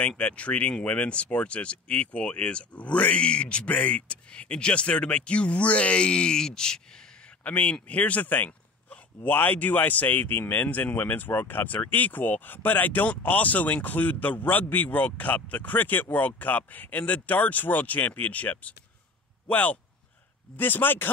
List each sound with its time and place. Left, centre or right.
0.2 s speech: left
3.2 s speech: left
4.3 s speech: left
7.4 s speech: left
8.5 s a sound: left
9.3 s speech: left
10.6 s speech: left
20.5 s speech: left